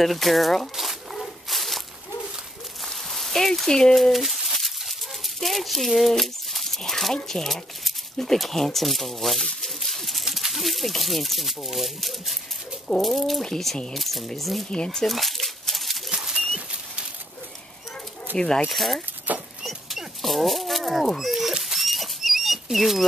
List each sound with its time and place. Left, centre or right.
0.0 s speech: centre
1.1 s a sound: centre
2.8 s rain on surface: centre
3.9 s a sound: centre
6.8 s speech: centre
12.8 s bird: centre
13.9 s speech: centre
14.7 s speech: centre
15.0 s a sound: centre
18.3 s speech: centre
18.7 s speech: centre
19.3 s dog: right
19.6 s livestock: centre
21.2 s dog: centre